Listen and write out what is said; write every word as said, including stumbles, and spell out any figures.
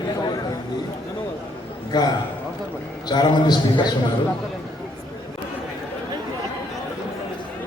ఇంకా చాలామంది స్పీకర్స్ ఉన్నారు.